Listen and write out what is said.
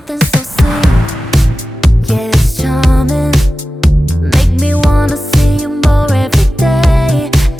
So sweet. Yeah, it's charming. Make me wanna see you more every day.